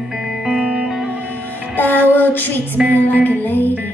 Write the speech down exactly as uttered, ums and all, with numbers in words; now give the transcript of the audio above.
That will treat me like a lady.